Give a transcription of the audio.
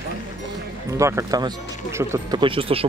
Ну да, как-то она что-то такое чувство, что